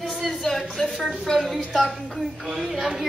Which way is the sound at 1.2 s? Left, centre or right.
Centre.